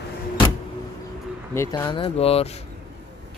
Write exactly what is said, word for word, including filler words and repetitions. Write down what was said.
Metani bor.